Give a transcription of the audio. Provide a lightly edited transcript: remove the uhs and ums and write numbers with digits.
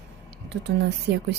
Тут у нас якось.